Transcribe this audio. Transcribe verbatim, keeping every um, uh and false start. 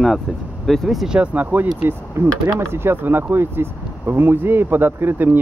То есть вы сейчас находитесь, прямо сейчас вы находитесь в музее под открытым небом.